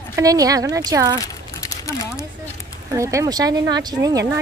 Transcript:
Cái này nè, cái nó cho. Này bé một sai nên nó chỉ nên nhẫn nó.